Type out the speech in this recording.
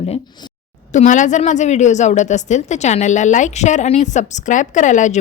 तुम्हाला जर माझे व्हिडिओज आवडत असतील तर चॅनलला लाईक, शेअर आणि सबस्क्राईब करायला.